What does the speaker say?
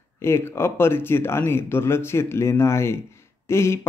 एक अपरिचित आणि दुर्लक्षित लेणं आहे. तेही.